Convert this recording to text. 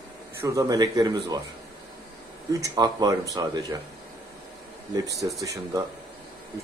Şurada meleklerimiz var. 3 akvaryum sadece. Lepistes dışında.